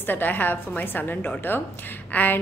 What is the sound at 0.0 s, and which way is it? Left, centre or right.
A woman's voice, left.